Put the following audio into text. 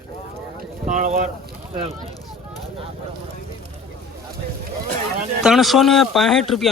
ત્રણ વાર. 365 રૂપિયા.